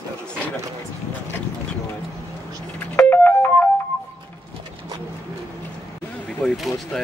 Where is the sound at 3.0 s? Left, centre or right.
Left.